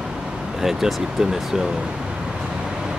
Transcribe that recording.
I had just eaten as well.